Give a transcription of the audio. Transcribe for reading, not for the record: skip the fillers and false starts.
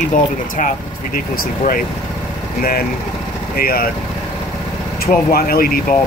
Bulb in the top, it's ridiculously bright, and then a 12-watt LED bulb.